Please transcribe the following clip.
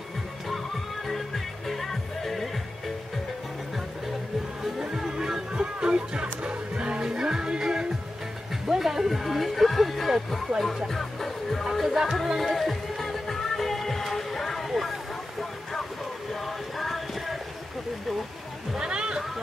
Băi, dar nu știu cum se cu aici. Dacă zahărul l-am găsit.